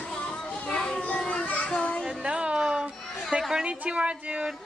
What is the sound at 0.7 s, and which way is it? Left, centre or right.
A child's voice, centre.